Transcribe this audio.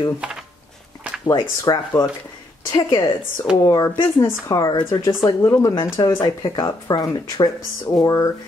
Like scrapbook tickets or business cards or just like little mementos I pick up from trips or